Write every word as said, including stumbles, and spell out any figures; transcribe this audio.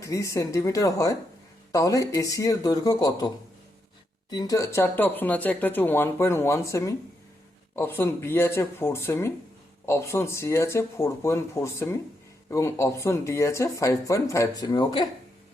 Three centimetre হয়, তাহলে AC এর দৈর্ঘ্য কত? তিনটা চারটা অপশন আছে। একটা হচ্ছে one point one semi, option B আছে four semi, option C আছে four point four semi এবং অপশন ডি আছে five point five semi. Okay.